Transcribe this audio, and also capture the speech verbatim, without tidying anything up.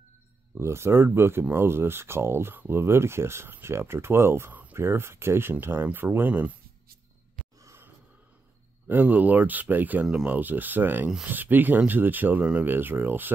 The third book of Moses, called Leviticus, chapter twelve, Purification time for women. And the Lord spake unto Moses, saying, Speak unto the children of Israel,